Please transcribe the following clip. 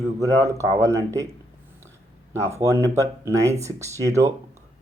వివరాలు కావాలంటే నా ఫోన్ నెంబర్ 960.